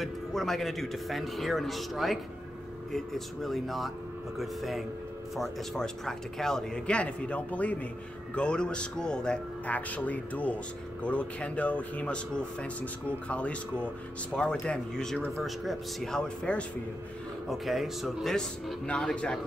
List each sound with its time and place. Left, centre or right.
0.0 s speech: centre
17.5 s speech: centre
18.9 s speech: centre